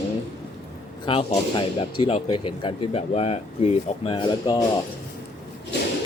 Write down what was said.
ข้าวห่อไข่แบบที่เราเคยเห็นกันที่แบบว่ากรีดออกมาแล้วก็